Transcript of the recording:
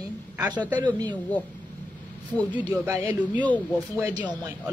Aṣọ tẹ́lòmíì wọ̀ fún ojúde ọba, ẹlòmíì ò wọ̀ fún wedding ọmọ ẹ̀.